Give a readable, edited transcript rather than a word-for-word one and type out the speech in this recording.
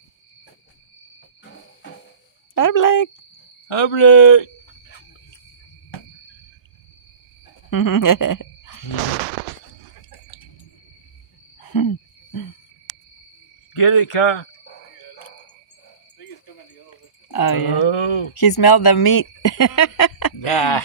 Hi, Blake. Hi, Blake. Get it, Kyle. Oh, yeah. Oh. He smelled the meat. Nah.